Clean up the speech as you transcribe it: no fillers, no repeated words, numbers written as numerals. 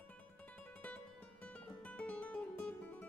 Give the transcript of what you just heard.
(no speech)